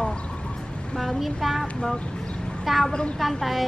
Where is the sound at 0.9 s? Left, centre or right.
Centre.